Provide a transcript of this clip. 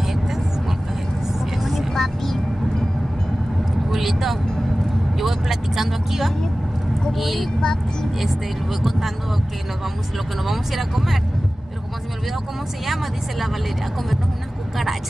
Molcajetes, molcajetes. Yes. Papi. Julito, yo voy platicando aquí, ¿va? Y le voy contando que nos vamos, lo que nos vamos a ir a comer. Pero como se me olvidó cómo se llama, dice la Valeria, a comernos unas cucarachas.